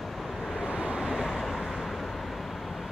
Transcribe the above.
(no speech)